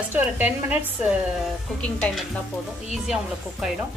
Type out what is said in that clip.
Just ஒரு 10 minutes cooking time இருந்தால் போதும், ஈஸியாக உங்களுக்கு குக் ஆகிடும்.